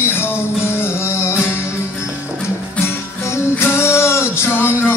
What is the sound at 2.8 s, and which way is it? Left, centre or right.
Music, left.